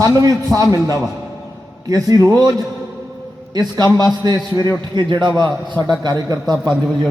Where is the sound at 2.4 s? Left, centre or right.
Right.